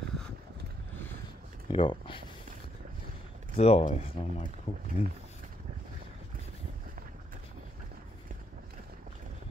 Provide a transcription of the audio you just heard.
Ja. So, jetzt noch mal gucken.